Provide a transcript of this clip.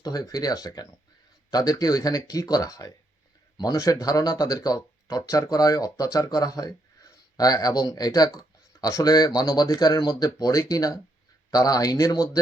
হয়ে ফিরে আসে কেন? তাদেরকে ওইখানে কি করা হয়? মানুষের ধারণা তাদেরকে টর্চার করা হয়, অত্যাচার করা হয়, এবং এটা আসলে মানবাধিকারের মধ্যে পড়ে কিনা, তারা আইনের মধ্যে।